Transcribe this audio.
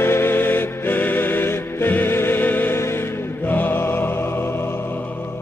Te tenga.